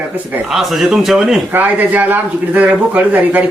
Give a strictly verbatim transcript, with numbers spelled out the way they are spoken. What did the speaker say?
कसं काय? असं जे तुमच्या वनी. काय त्याच्या आला आमच्याकडे जरा भुकड झाली. काही.